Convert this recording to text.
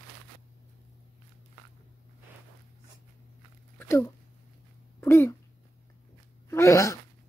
뜨거. 불이네요.